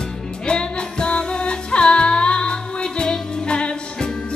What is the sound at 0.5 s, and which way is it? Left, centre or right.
Music, left.